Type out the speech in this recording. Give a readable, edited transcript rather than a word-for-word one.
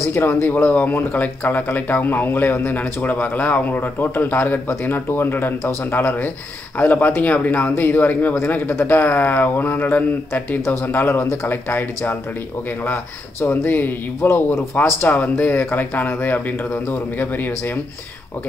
சீக்கிரம் வந்து இவ்வளோ அமௌண்ட் கலெக்ட் ஆகும்னு அவங்களே வந்து நினச்சி கூட பார்க்கல. அவங்களோட டோட்டல் டார்கெட் பார்த்தீங்கன்னா $200,000. அதில் பார்த்தீங்க அப்படின்னா வந்து இது வரைக்குமே பார்த்தீங்கன்னா கிட்டத்தட்ட $113,000 வந்து கலெக்ட் ஆகிடுச்சு ஆல்ரெடி. ஓகேங்களா? ஸோ வந்து இவ்வளோ ஒரு ஃபாஸ்ட்டாக வந்து கலெக்ட் ஆனது அப்படின்றது வந்து ஒரு மிகப்பெரிய விஷயம். ஓகே.